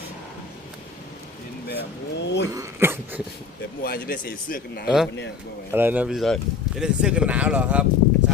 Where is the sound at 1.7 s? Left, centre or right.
Left.